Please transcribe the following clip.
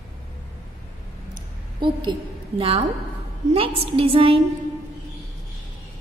Okay, now next design.